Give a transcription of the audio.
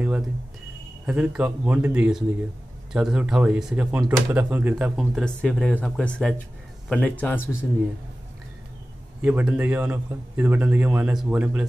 के बाद हसन वारंटी देखिए, इसमें देखिए ज़्यादा से उठा हुआ है, इससे क्या फ़ोन ड्रॉप करता है, फ़ोन गिरता है, फ़ोन तरह सेफ रहेगा, आपका स्क्रैच पड़ने के चांस भी नहीं है। ये बटन देखिए ऑन ऑफ का, ये बटन देखिए minus volume plus.